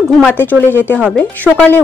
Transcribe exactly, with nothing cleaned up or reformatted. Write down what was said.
ঘুমাতে চলে যেতে হবে। সকালে।